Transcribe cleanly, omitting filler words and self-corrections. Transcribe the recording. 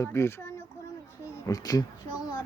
Bir. İki. Şey olma.